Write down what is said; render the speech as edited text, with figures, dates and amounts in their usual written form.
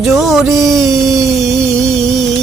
জুড়ি।